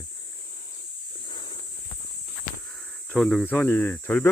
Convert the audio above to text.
저 능선이 절벽.